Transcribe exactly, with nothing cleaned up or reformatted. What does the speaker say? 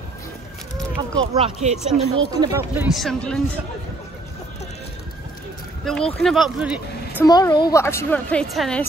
I've got rackets and they're walking about bloody Sunderland. They're walking about bloody... Tomorrow we're actually going to play tennis.